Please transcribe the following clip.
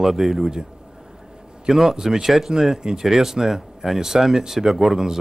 Молодые люди. Кино замечательное, интересное, и они сами себя гордо называют.